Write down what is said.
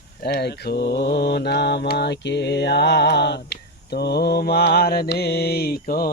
এখন আমাকে আর তোমার নেই।